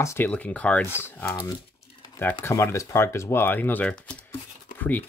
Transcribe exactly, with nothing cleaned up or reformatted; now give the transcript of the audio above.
Acetate looking cards um, that come out of this product as well. I think those are pretty